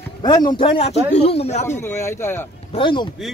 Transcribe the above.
Bɛ̈ɛ̈i nhom tɛ̈n ya kï, bï yum nhom ya kï. Bɛ̈ɛ̈i nhom.